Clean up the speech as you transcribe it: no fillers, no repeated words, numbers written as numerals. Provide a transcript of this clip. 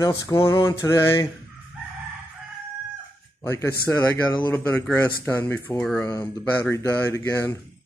Else going on today? Like I said, I got a little bit of grass done before the battery died again.